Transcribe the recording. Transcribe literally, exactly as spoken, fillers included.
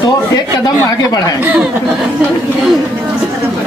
तो एक कदम आगे बढ़ाएं।